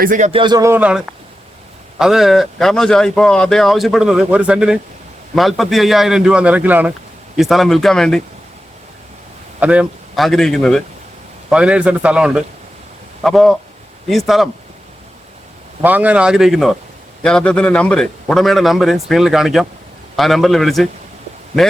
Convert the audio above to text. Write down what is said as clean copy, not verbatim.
പൈസയ്ക്ക് അത്യാവശ്യമുള്ളതുകൊണ്ടാണ് അത്. കാരണം വെച്ചാൽ ഇപ്പോൾ അദ്ദേഹം ആവശ്യപ്പെടുന്നത് ഒരു സെന്റിന് 45,000 രൂപ നിരക്കിലാണ് ഈ സ്ഥലം വിൽക്കാൻ വേണ്ടി അദ്ദേഹം ആഗ്രഹിക്കുന്നത്. 17 സെന്റ് സ്ഥലമുണ്ട്. അപ്പോൾ ഈ സ്ഥലം വാങ്ങാൻ ആഗ്രഹിക്കുന്നവർ ഞാൻ അദ്ദേഹത്തിന്റെ നമ്പർ, ഉടമയുടെ നമ്പർ സ്ക്രീനിൽ കാണിക്കാം. ആ നമ്പറിൽ വിളിച്ച്.